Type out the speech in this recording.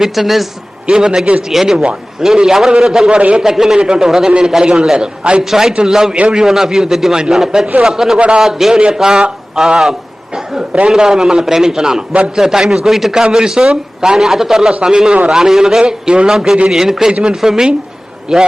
Bitterness even against anyone. నేను ఎవరి విరుద్ధం కూడా ఏ కఠినమైనటువంటి హృదయం నేను కలిగి ఉండలేదు. I try to love every one of you with the divine love. నేను ప్రతి ఒక్కరిని కూడా దేవుని యొక్క ప్రేమ ద్వారా మిమ్మల్ని ప్రేమించున్నాను. But the time is going to come very soon. కానీ అతి త్వరలో సమయం రానయ్యున్నది. You will not get any encouragement from me.